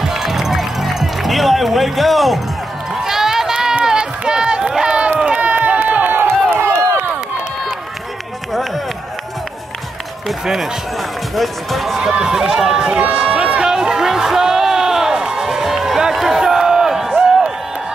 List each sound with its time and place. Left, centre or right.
0.0 s music: centre
3.0 s run: centre
5.2 s run: right
6.5 s run: right
10.4 s speech: centre
12.0 s speech: centre
13.2 s run: centre
13.7 s a sound: centre